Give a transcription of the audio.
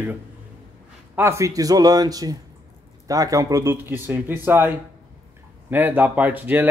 A fita isolante, tá? Que é um produto que sempre sai, né? Da parte de